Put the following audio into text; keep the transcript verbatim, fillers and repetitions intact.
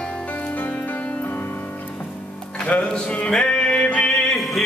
'Cause maybe.